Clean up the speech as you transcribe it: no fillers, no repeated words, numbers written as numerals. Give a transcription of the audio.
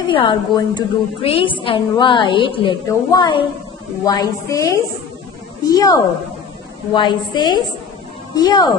We are going to do trace and write letter Y. Y says Y. Y says Y.